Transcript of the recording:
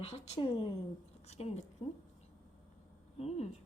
합친 크림 느낌?